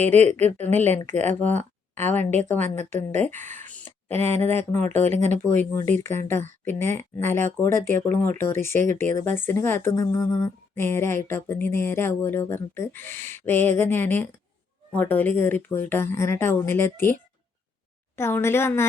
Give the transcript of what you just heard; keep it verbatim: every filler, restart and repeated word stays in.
പേര് കിട്ടണില്ല എനിക്ക്. അപ്പോൾ ആ വണ്ടിയൊക്കെ വന്നിട്ടുണ്ട്. അപ്പം ഞാനിതാക്കണ ഓട്ടോയിൽ ഇങ്ങനെ പോയിക്കൊണ്ടിരിക്കുകയാണ് കേട്ടോ. പിന്നെ നാലാക്കോട് എത്തിയപ്പോഴും ഓട്ടോറിക്ഷ കിട്ടിയത്. ബസ്സിന് കാത്തു നിന്ന് നിന്ന് നേരമായിട്ടോ. അപ്പം ഇനി നേരാവുമല്ലോ പറഞ്ഞിട്ട് വേഗം ഞാൻ ഓട്ടോയിൽ കയറിപ്പോയിട്ടോ. അങ്ങനെ ടൗണിലെത്തി. ടൗണിൽ വന്നാൽ.